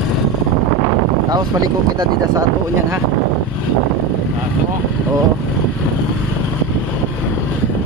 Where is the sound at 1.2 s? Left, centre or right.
Right.